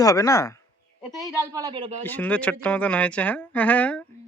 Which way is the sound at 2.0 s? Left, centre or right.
Centre.